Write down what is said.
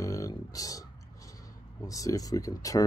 And we'll see if we can turn.